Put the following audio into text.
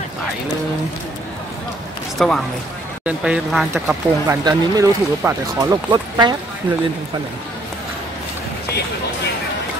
ไปเลย สว่างเลย เดินไปลานจักรพงศ์กันตอนนี้ไม่รู้ถูกหรือเปล่าแต่ขอหลบรถแป๊บเราเดินทางฝั่งไหน